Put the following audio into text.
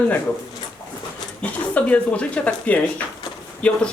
Jeśli sobie złożycie tak pięść i ją troszeczkę